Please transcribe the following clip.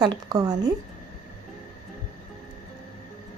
కలుపుకోవాలి.